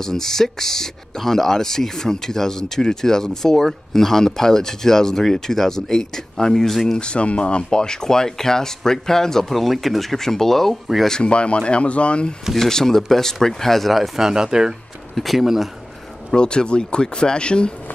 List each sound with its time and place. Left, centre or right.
0.0 s speech: centre
7.0 s speech: left; by 10.8 s centre
11.1 s speech: centre
12.5 s speech: centre
15.1 s speech: centre
16.3 s speech: centre